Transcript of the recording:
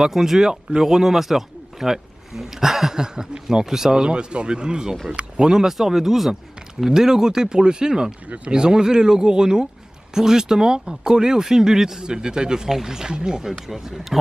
On va conduire le Renault Master. Ouais. Non, plus sérieusement. Renault Master V12 en fait. Renault Master V12, délogoté pour le film. Exactement. Ils ont enlevé les logos Renault pour justement coller au film Bullitt. C'est le détail de Franck jusqu'au bout en fait, tu vois.